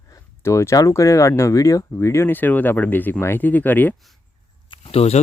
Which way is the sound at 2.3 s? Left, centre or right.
Left.